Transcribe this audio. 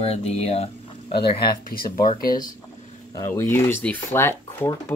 Where the other half piece of bark is. We use the flat cork.